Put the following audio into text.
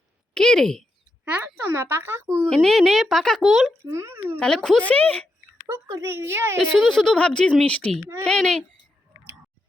কি রে? হ্যাঁ তো মা, পাকা কুল। নে নে, পাকা কুল। তাহলে খুশি? খুব খুশি। তুই শুধু শুধু ভাবছিস মিষ্টি, খেয়ে নে।